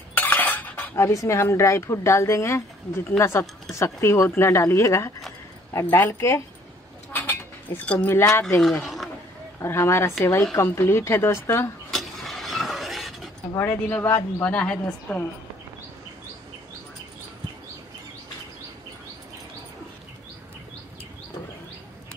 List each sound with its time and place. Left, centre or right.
0.1 s cutlery: left
0.9 s speech: left
7.1 s mechanisms: left
8.2 s speech: left
8.8 s a sound: centre
9.6 s speech: left
11.9 s a sound: centre
13.6 s a man's voice: left
14.5 s a woman's voice: centre